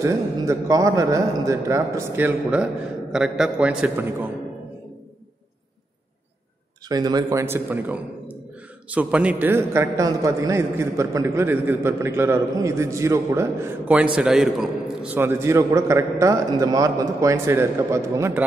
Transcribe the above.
இந்த கார்னரை இந்த drafter scale கூட கரெக்டாக கோயின்சைட் பண்ணிக்கோங்க. ஸோ இந்த மாதிரி கோயின்சைட் பண்ணிக்கோங்க. ஸோ பண்ணிவிட்டு கரெக்டாக வந்து பார்த்தீங்கன்னா இதுக்கு இது பெர்பெண்டிகுலர், இதுக்கு இது பெர்பெண்டிகுலராக இருக்கும். இது ஜீரோ கூட கோயின்சைட் ஆகி இருக்கணும். ஸோ அந்த ஜீரோ கூட கரெக்டாக இந்த மார்க் வந்து கோயின்சைடாக இருக்கா பார்த்துக்கோங்க.